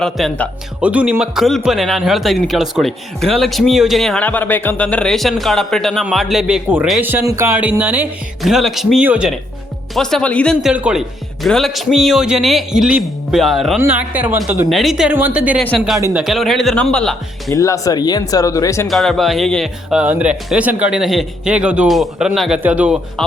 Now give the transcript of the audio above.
ಬರುತ್ತೆ ಅಂತ. ಅದು ನಿಮ್ಮ ಕಲ್ಪನೆ. ನಾನು ಹೇಳ್ತಾ ಇದ್ದೀನಿ, ಕೇಳಿಸ್ಕೊಳ್ಳಿ. ಗೃಹಲಕ್ಷ್ಮಿ ಯೋಜನೆ ಹಣ ಬರಬೇಕಂತಂದ್ರೆ ರೇಷನ್ ಕಾರ್ಡ್ ಅಪ್ಡೇಟನ್ನು ಮಾಡಲೇಬೇಕು. ರೇಷನ್ ಕಾರ್ಡಿಂದಾನೇ ಗೃಹಲಕ್ಷ್ಮಿ ಯೋಜನೆ. First of all ಇದನ್ನು ತಿಳ್ಕೊಳ್ಳಿ. ಗೃಹಲಕ್ಷ್ಮಿ ಯೋಜನೆ ಇಲ್ಲಿ ರನ್ ಆಗ್ತಾ ಇರುವಂಥದ್ದು, ನಡೀತಾ ಇರುವಂಥದ್ದೇ ರೇಷನ್ ಕಾರ್ಡಿಂದ. ಕೆಲವರು ಹೇಳಿದ್ರೆ ನಂಬಲ್ಲ. ಇಲ್ಲ ಸರ್, ಏನು ಸರ್ ಅದು ರೇಷನ್ ಕಾರ್ಡ್ ಹೇಗೆ ಅಂದರೆ ರೇಷನ್ ಕಾರ್ಡಿಂದ ಹೇಗದು ರನ್ ಆಗುತ್ತೆ ಅದು? ಆ.